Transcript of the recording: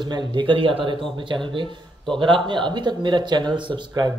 मैं लेकर ही आता रहता हूँ अपने चैनल पे। तो अगर आपने अभी तक मेरा चैनल सब्सक्राइब